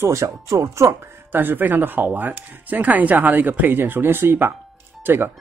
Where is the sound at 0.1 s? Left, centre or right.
Right.